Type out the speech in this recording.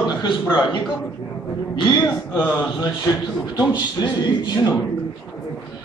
Избранников и, значит, в том числе и чиновников.